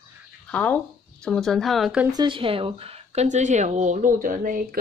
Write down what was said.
好，怎么整烫啊？跟之前我录的那个。